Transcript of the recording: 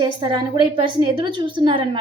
చేస్తారా అని కూడా ఈ పర్సన్ ఎదురు చూస్తున్నారనమాట.